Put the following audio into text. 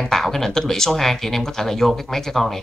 Tạo cái nền tích lũy số 2 thì anh em có thể là vô mấy cái con này.